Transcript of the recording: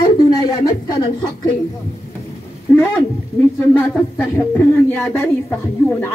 أرضنا يا مسكن الحق. نون نلتم ما تستحقون يا بني صهيون.